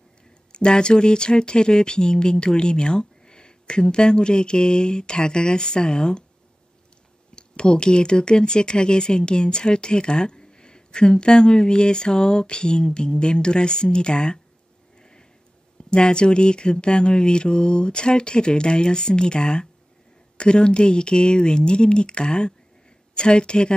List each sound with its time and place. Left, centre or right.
0.5 s speech: left
7.3 s speech: left
15.0 s sniff: left
15.9 s speech: left